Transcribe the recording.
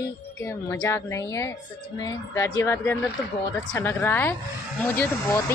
के मजाक नहीं है, सच में गाजियाबाद के अंदर तो बहुत अच्छा लग रहा है मुझे तो बहुत ही।